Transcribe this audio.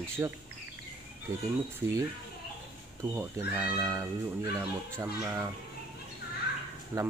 Trước thì cái mức phí thu hộ tiền hàng là ví dụ như là 150.